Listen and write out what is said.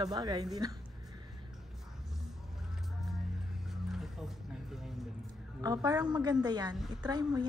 Bagay, hindi na. Ito, 99 din. Oh, parang maganda yan. I-try mo.